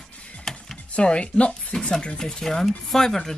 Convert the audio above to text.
Sorry, not 650 ohm, 500.